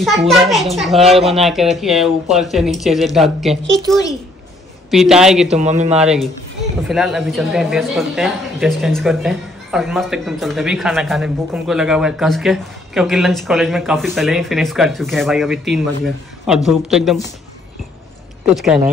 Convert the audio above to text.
पूरा एकदम घर बना के रखी है, ऊपर से नीचे से ढक के। पीटाएगी तो मम्मी मारेगी। तो फिलहाल अभी चलते हैं, ड्रेस करते हैं, ड्रेस चेंज करते हैं और मस्त एकदम चलते हैं अभी खाना खाने। भूख हमको लगा हुआ है कस के, क्योंकि लंच कॉलेज में काफ़ी पहले ही फिनिश कर चुके हैं भाई। अभी 3 बज गए और धूप तो एकदम कुछ कहना है।